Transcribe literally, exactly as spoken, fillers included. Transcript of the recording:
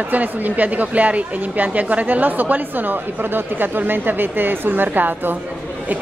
Sugli impianti cocleari e gli impianti ancorati all'osso, quali sono i prodotti che attualmente avete sul mercato e